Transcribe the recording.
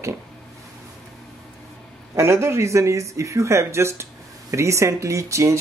Another reason is if you have just recently changed